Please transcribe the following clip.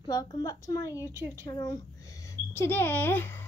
Welcome back to my YouTube channel. Today